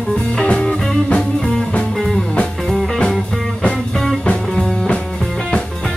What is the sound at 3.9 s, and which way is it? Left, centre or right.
Music, centre.